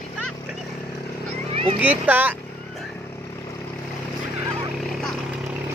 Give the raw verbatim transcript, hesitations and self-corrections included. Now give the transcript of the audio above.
Pugita.